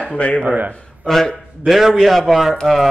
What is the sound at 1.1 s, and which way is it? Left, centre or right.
A man's voice, centre.